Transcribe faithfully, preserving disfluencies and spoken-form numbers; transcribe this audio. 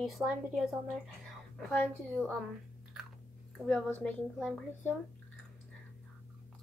Slime videos on there. I'm planning to do um we of us making slime pretty soon.